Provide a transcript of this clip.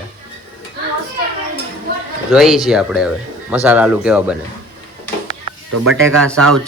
જોઈએ છીએ આપણે હવે મસાલા આલુ કેવા બને. તો બટેકા સાવ.